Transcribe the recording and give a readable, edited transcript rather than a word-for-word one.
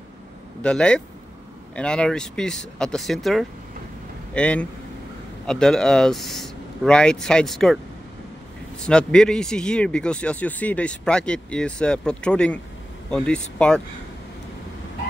The left, and another space at the center, and at the right side skirt. It's not very easy here because, as you see, the sprocket is protruding on this part.